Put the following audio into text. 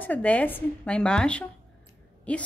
Você desce lá embaixo e